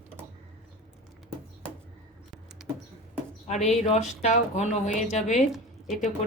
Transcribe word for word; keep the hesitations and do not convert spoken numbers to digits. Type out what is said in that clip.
আর এই রসটাও ঘন হয়ে যাবে। এতে করে।